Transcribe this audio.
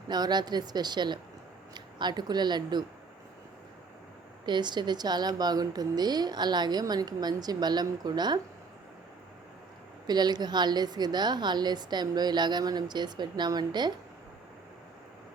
Navratri special అటుకుల laddu. Taste అయితే చాలా బాగుంటుంది. అలాగే మనకి మంచి బలం కూడా. పిల్లలకి హాలిడేస్ కదా, హాలిడేస్ టైంలో ఇలాగ మనం చేసి పెట్టినామంటే.